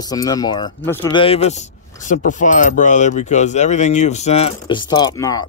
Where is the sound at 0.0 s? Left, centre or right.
Centre.